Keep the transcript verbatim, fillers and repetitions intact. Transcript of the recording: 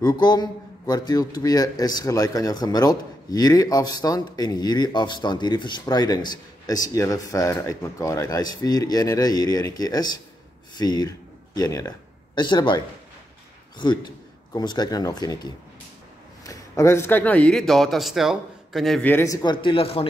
Hoekom? Kwartiel twee is gelyk aan jou gemiddeld. Hierdie afstand en hierdie afstand, hierdie verspreidings is ewe ver uitmekaar uit. Hy is vier eenhede, hierdie enetjie is vier eenhede. Is julle by? Goed, kom ons kyk nou nog enetjie. Okay, as ons kyk na hierdie datastel, kan jy weer eens die kwartiele gaan.